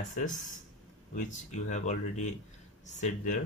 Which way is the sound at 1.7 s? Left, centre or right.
Left.